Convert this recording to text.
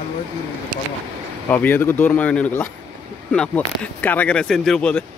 அப்போ எதுக்கு தூரமாக வேணும் இருக்கலாம், நம்ம கரகரை செஞ்சிரு போகுது.